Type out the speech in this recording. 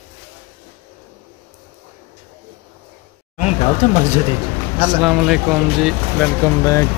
ہن پیا اتھے مسجد وچ۔ السلام علیکم جی، welcome back.